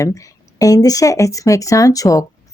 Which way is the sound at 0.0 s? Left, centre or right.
Left.